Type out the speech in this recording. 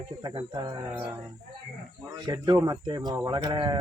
ಹಾಕಿರ್ತಕ್ಕಂಥ shed ಮತ್ತು ಒಳಗಡೆ.